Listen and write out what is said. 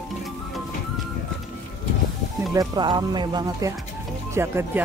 Ini Beb rame banget ya. Jaket.